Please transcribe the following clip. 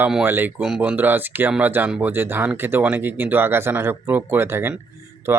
আসসালামু আলাইকুম বন্ধুরা, আজকে আমরা জানবো যে ধান খেতে অনেকে কিন্তু আগাছানাশক প্রয়োগ করে থাকেন। তো।